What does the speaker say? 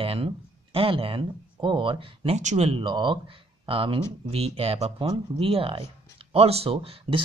Ln or natural log, I mean Vf upon Vi. Also, this